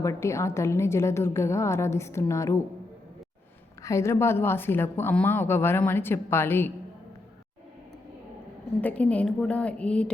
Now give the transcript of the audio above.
కాబట్టి ఆ తల్లిని జలదుర్గగా ఆరాధిస్తున్నారు. హైదరాబాద్ వాసీలకు అమ్మ ఒక వరం అని చెప్పాలి. ఇంతకీ నేను కూడా ఈ.